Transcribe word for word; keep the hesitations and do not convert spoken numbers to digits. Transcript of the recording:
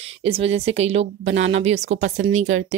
इस वजह से कई लोग बनाना भी उसको पसंद नहीं करते।